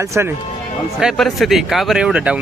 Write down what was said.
नाही काय परिस्थिती, का बरं एवढं डाऊन?